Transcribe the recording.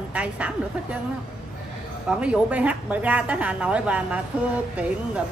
Tài sản được hết trơn á. Còn cái vụ BH mà ra tới Hà Nội và mà thưa kiện rồi.